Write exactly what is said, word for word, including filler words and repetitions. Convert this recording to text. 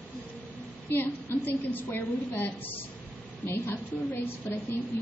Yeah, I'm thinking square root of x. May have to erase, but I think you